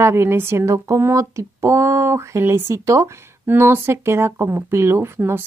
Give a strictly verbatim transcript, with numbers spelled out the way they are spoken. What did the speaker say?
Viene siendo como tipo gelecito, no se queda como piluf, no.